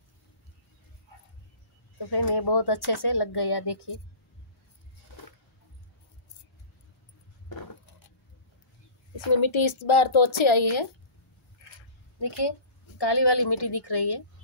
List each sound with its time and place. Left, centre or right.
2.0 s speech: left
9.1 s a woman's voice: left
12.2 s a woman's voice: left